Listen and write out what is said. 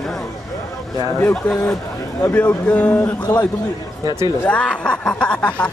Ja. Heb je ook geluid of niet? Ja, tuurlijk.